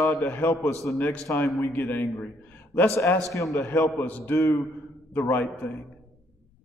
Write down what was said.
God to help us the next time we get angry. Let's ask Him to help us do the right thing.